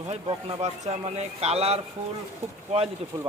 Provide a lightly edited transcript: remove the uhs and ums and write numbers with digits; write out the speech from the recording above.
ভাই বকনা বাচ্চা মানে কালারফুল, খুব কোয়ালিটিফুল।